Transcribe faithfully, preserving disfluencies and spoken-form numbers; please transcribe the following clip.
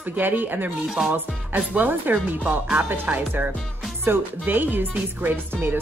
Spaghetti and their meatballs, as well as their meatball appetizer. So they use these greatest tomatoes.